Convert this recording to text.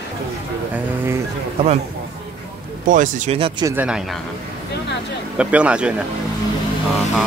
哎，老板，不好意思，请问一下券在哪里拿？不用拿券。不用拿券的。啊好。